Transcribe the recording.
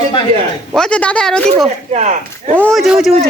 ওই যে দাদা আরো দিব। ওই যে ওই যে ওই যে।